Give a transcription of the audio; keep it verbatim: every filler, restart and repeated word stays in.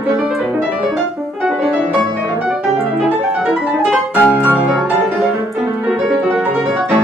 (no speech)